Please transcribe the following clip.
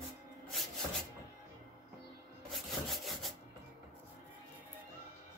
(no speech)